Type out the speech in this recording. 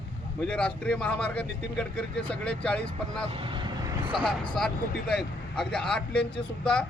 म्हणजे राष्ट्रीय महामार्ग नितीन गडकरीचे सगळे 40, 50, 60 कोटीत आहेत. अगदी 8 लेनचे सुद्धा.